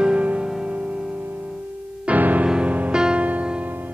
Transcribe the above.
(no speech)